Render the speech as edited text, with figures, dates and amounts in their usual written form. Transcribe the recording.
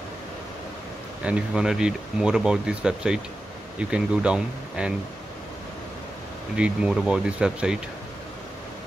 And if you want to read more about this website, you can go down and read more about this website.